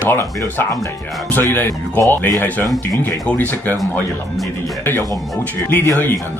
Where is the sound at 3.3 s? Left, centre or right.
Left.